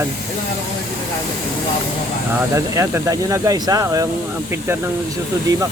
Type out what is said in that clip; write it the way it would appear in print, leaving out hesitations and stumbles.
Ilang araw ko na ginagamit, bumaba. Yan, tandaan nyo na guys ha, ang filter ng Isuzu D-Max.